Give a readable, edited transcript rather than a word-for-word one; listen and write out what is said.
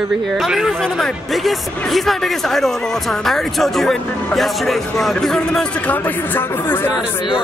Over here. I'm here with one of my biggest, he's my biggest idol of all time. I already told you in yesterday's vlog, he's one of the most accomplished photographers in our sport.